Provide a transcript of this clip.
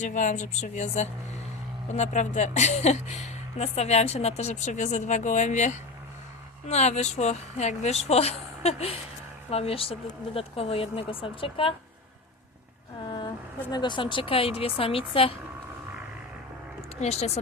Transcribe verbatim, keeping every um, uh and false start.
Spodziewałam, że przywiozę, bo naprawdę nastawiałam się na to, że przywiozę dwa gołębie. No a wyszło jak wyszło. Mam jeszcze dodatkowo jednego samczyka. Jednego samczyka i dwie samice. Jeszcze sobie.